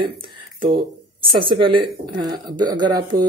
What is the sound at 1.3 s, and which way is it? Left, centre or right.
Speech, right.